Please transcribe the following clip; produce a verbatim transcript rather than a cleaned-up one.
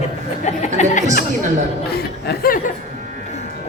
அந்த கிறிஸ்பி நல்லா இருக்கும்.